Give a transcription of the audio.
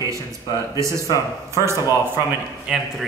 But this is from, first of all, from an M3.